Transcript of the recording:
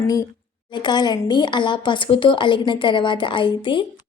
అలకాలండి. అలా పసుపుతో అలికిన తర్వాత అయితే.